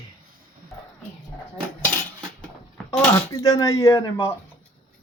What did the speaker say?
Ah, bir tane yeğenim.